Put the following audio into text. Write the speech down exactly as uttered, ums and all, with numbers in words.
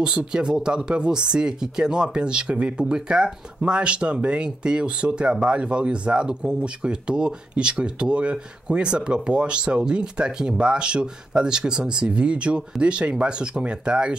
Que é voltado para você que quer não apenas escrever e publicar, mas também ter o seu trabalho valorizado como escritor e escritora. Conheça a proposta, o link está aqui embaixo na descrição desse vídeo. Deixa aí embaixo seus comentários.